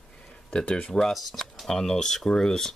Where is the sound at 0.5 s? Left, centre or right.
Left.